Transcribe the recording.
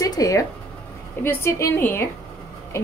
Sit here, if you sit in here.